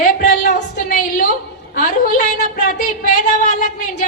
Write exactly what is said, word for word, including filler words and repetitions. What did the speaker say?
ఏప్రిల్లో వస్తున్న ఇల్లు అర్హులైన ప్రతి పేదవాళ్ళకి నేను.